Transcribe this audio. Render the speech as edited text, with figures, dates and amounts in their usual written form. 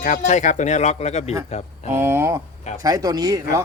ครับใช่ครับตัวนี้ล็อกแล้วก็บีบครับ อ๋อ ครับ ใช้ตัวนี้ล็อก